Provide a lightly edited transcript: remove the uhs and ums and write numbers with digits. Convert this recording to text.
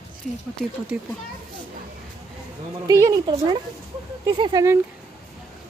తీపో తీపో తీపో. తీయు నీకు తగ్గున్నాడు తీసే సడన్గా.